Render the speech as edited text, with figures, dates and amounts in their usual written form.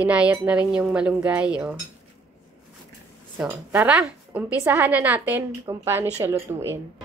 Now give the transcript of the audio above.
Ginayat na rin yung malunggay, oh. So, tara! Umpisahan na natin kung paano siya lutuin.